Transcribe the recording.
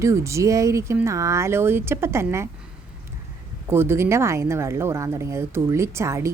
രുചിയായിരിക്കും എന്ന് ആലോചിച്ചപ്പോൾ തന്നെ കൊതുകിന്റെ വായിന്ന് വെള്ളം ഊറാൻ തുടങ്ങി. അത് തുള്ളിച്ചാടി.